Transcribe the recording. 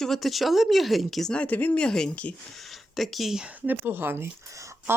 Але м'ягенький, знаєте, він м'ягенький, такий непоганий.